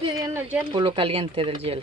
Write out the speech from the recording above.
Por lo caliente del hielo.